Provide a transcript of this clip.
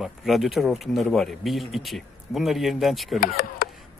Bak radyatör hortumları var ya 1, 2. Bunları yerinden çıkarıyorsun.